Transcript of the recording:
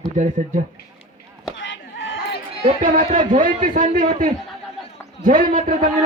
पुजारी सज्ज. येथे मात्र झेलची संधी होती, झेल मात्र जमिनीला.